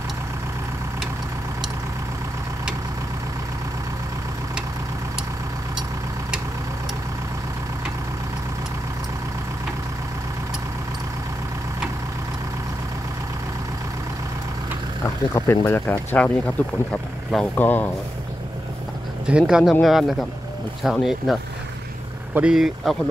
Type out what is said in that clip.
นี่ก็เป็นบรรยากาศเช้านี้ครับทุกคนครับเราก็ จะเห็นการทำงานนะครับเช้านี้นะ พอดีเอาขน